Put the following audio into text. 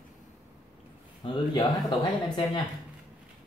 Tôi dở hết cái tủ khác cho anh em xem nha.